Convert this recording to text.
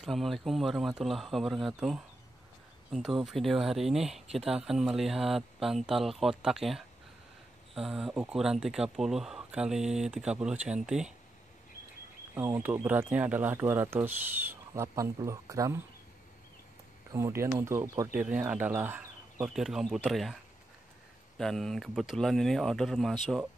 Assalamualaikum warahmatullahi wabarakatuh. Untuk video hari ini kita akan melihat bantal kotak ya, ukuran 30 kali 30 cm. Untuk beratnya adalah 280 gram. Kemudian untuk bordirnya adalah bordir komputer ya. Dan kebetulan ini order masuk.